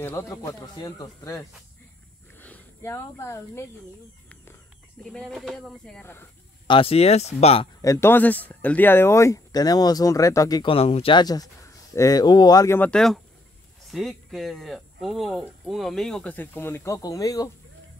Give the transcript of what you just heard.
El otro 403. Ya vamos para el medio millón. Primeramente ya vamos a llegar rápido. Así es, va. Entonces, el día de hoy tenemos un reto aquí con las muchachas. ¿Hubo alguien, Mateo? Sí, que hubo un amigo que se comunicó conmigo.